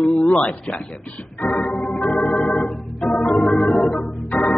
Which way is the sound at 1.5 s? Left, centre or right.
Left.